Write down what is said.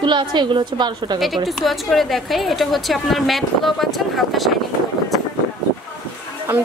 গুলো আছে, এগুলো হচ্ছে 1200 টাকা করে। এটা একটু সোয়াচ করে দেখাই। এটা হচ্ছে আপনার ম্যাটগুলোও পাচ্ছেন, হালকা শাইনিংগুলো পাচ্ছেন। আমি।